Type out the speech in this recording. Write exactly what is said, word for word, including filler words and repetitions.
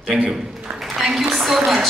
Thank you. Thank you so much.